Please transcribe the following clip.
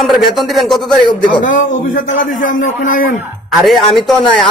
আমরা বেতন দিবেন কত তারিখ অবধি? আমরা অফিসে তালা দিছি, আমরা ওখানে আইন। আরে আমি তো নাই।